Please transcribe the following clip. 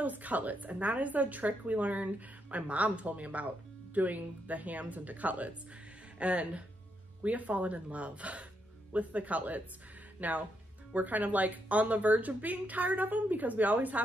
Those cutlets, and that is a trick we learned. My mom told me about doing the hams into cutlets, and we have fallen in love with the cutlets. Now, we're kind of like on the verge of being tired of them because we always have